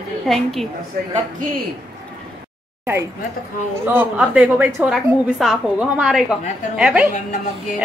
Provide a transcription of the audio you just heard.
Thank you. रखी। मैं तो खाऊं। तो अब देखो भाई छोरा का मुंह भी साफ होगा हमारे का। है भाई। नमक।